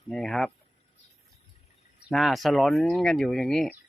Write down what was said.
นี่ครับ หน้าสลอนกันอยู่อย่างนี้